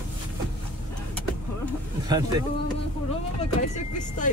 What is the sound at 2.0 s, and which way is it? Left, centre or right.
Speech, centre.